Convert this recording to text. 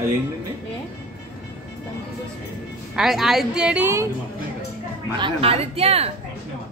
అదేంటండి? ఆదిత్యడి, ఆదిత్య.